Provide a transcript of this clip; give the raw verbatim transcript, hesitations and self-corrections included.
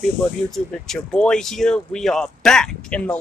People of YouTube, it's your boy here. We are back in the